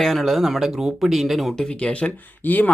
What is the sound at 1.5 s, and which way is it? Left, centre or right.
Speech, centre.